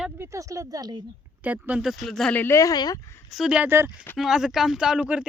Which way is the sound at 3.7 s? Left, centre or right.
Right.